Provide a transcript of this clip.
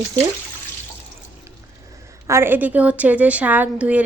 আর এদিকে হচ্ছে যে শাক ধুয়ে।